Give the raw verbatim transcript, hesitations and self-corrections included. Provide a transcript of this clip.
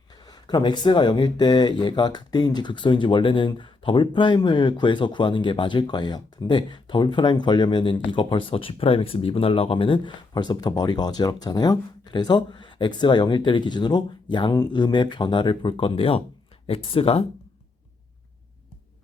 그럼 x가 영일 때 얘가 극대인지 극소인지 원래는 double prime을 구해서 구하는 게 맞을 거예요. 근데 double prime 구하려면은 이거 벌써 g prime x 미분하려고 하면은 벌써부터 머리가 어지럽잖아요. 그래서 x가 영일 때를 기준으로 양음의 변화를 볼 건데요. x가